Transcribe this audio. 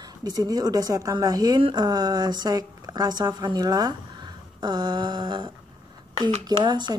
Di sini udah saya tambahin rasa vanila 3